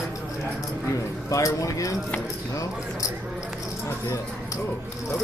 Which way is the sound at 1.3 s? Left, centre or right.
Left.